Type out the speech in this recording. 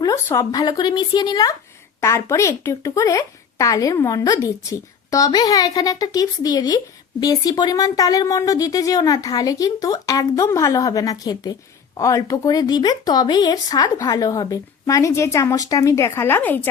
সব ভালো করে মিশিয়ে নিলাম। তারপরে একটু একটু করে তালের মণ্ড দিচ্ছি। তবে হ্যাঁ, এখানে একটা টিপস দিয়ে দিই, বেশি পরিমাণ তালের মণ্ড দিতে যেও না, তাহলে কিন্তু একদম ভালো হবে না খেতে। অল্প করে দিবে, তবেই এর স্বাদ ভালো হবে। মানে যে চামচটা আমি দেখালাম এই।